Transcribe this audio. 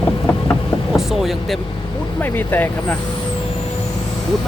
โอ้โซ่ยังเต็มบูทไม่มีแตกครับนะ บูท